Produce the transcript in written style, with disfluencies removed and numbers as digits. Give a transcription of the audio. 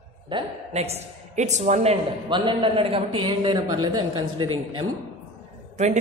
Done. Next, it's one end. One end అన్నాడు కాబట్టి ఏ end అయినా పర్లేదు. I'm considering M. 20.